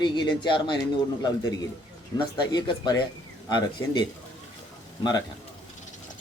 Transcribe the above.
गेले आणि 4 महिने निवडणूक लावली तरी गेले. नसता एकच पर्याय, आरक्षण देणे मराठ्यांना.